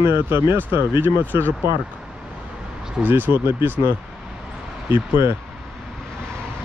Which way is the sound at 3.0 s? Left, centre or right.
Right.